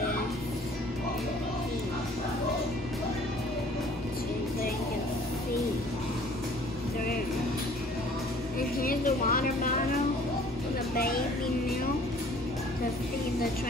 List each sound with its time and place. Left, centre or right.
8.5 s music: left